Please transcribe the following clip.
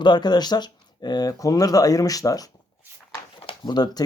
Burada arkadaşlar konuları da ayırmışlar. Burada tek